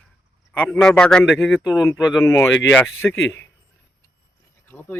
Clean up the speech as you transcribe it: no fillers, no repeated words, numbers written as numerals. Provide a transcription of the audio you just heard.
আপনার বাগান দেখে কি তরুণ প্রজন্ম এগিয়ে আসছে কি? এখনো তো।